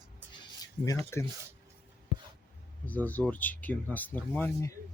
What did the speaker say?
М'ятин. Зазорчики у нас нормальні.